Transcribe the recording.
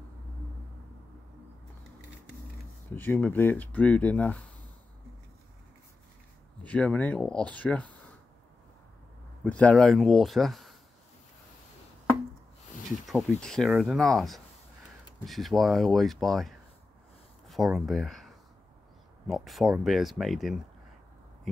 Presumably it's brewed in Germany or Austria with their own water, which is probably clearer than ours, which is why I always buy foreign beer, not foreign beers made in